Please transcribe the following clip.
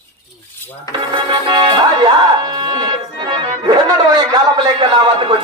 భార్య ఎన్నడూ ఈ కాలం లేక నా వద్దకు.